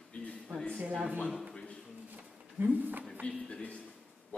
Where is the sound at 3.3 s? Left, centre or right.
Left.